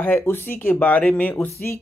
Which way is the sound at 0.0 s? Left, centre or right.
Left.